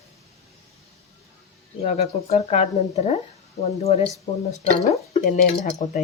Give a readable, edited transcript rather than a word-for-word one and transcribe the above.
ಇವಾಗ ಕುಕ್ಕರ್ ಕಾದ ನಂತರ 1.5 ಸ್ಪೂನಷ್ಟು ನಾನು ಎಣ್ಣೆಯನ್ನು ಹಾಕೋತಾ.